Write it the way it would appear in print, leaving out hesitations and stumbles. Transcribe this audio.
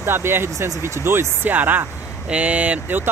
Da BR-222, Ceará, eu